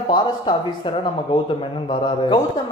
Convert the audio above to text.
Forest ஆபீசரா நம்ம கௌதம் மேனன் வராரு. கௌதம்.